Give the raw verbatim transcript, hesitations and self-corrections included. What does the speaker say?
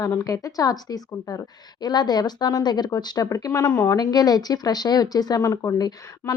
అయితే ఛార్జ్ తీసుకుంటారు. ఇలా దేవస్థానం దగ్గరికి వచ్చేటప్పటికి మనం మార్నింగే లేచి ఫ్రెష్ అయ్యి వచ్చేసామనుకోండి, మన.